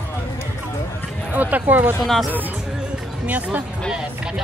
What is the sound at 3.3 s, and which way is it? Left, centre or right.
Speech, right.